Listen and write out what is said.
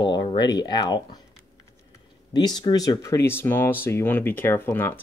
Already out. These screws are pretty small, so you want to be careful not